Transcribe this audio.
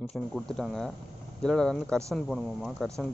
Permission கொடுத்துட்டாங்க. ஜில்லடாலேருந்து Curzon போகணுமாம்மா. Curzon.